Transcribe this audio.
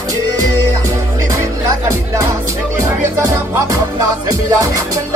Yeah, living like a the last. Celebrate and a pop up last. Me a live.